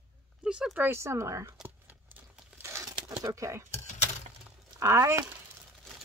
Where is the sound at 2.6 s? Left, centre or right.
Right.